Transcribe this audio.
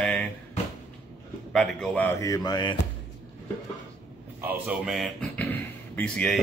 Man, about to go out here, man. Also, man, BCA.